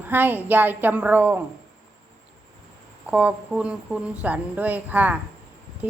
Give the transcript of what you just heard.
ให้ยายจำลอง ขอบคุณคุณสันด้วยค่ะ